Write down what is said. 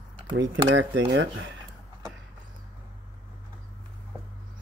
Reconnecting it.